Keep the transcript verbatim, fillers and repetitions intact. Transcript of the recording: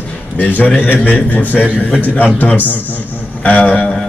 Mais j'aurais aimé, pour faire une petite entorse à.